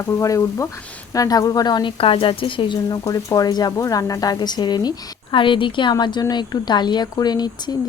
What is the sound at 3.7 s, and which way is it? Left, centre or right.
Speech, left.